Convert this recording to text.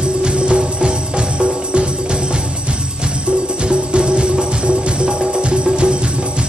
(no speech)